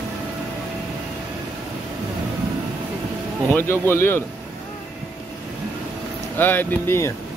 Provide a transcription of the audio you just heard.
O Ronde é o goleiro. Ai, Bimbinha.